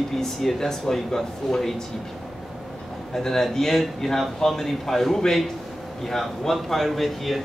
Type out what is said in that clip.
ATPs here. That's why you got 4 ATP. And then at the end, you have how many pyruvate? You have 1 pyruvate here.